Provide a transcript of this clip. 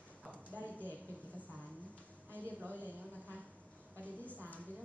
ได้แจกเป็นเอกสารให้เรียบร้อยแล้วนะคะ ประเด็นที่ 3เป็นเรื่อง